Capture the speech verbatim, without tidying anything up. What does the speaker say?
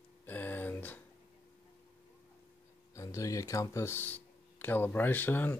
and, and do your compass calibration.